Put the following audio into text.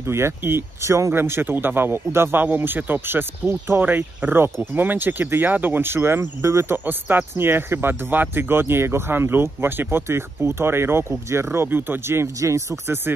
I ciągle mu się to udawało. Udawało mu się to przez 1,5 roku. W momencie, kiedy ja dołączyłem, były to ostatnie chyba 2 tygodnie jego handlu. Właśnie po tych 1,5 roku, gdzie robił to dzień w dzień sukcesywnie.